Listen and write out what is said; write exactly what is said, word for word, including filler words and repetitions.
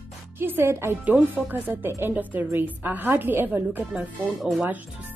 She said, I don't focus at the end of the race. I hardly ever look at my phone or watch to